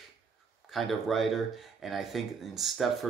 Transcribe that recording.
kind of writer, and I think in Stepford